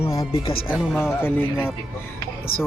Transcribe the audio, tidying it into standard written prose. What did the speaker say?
Bigas ano, mga kalingap. So